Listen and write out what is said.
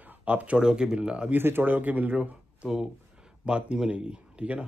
आप चौड़े होके मिलना, अभी से चौड़े होके मिल रहे हो तो बात नहीं बनेगी, ठीक है ना।